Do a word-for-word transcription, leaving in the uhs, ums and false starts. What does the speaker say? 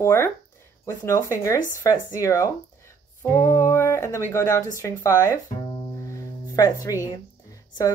Four with no fingers, fret zero, four, and then we go down to string five, fret three. So.